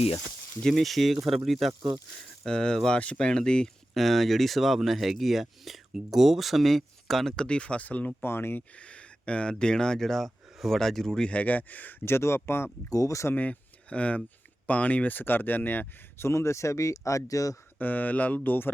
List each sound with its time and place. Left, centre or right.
0.6 s speech: centre
2.4 s speech: centre
8.2 s speech: left
8.7 s speech: left
11.3 s speech: left
12.0 s speech: left
12.9 s speech: left
13.3 s speech: left
16.2 s speech: left
17.7 s speech: left